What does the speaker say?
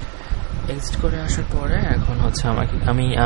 Exit করে আসার পরে এখন হচ্ছে আমি।